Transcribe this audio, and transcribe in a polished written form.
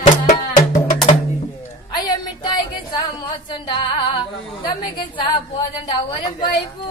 ஐயோ மிட்டாய்க்கு சா மோசண்டா, தம்மிக்கு சா போதண்டா, ஒரு பைப்பு.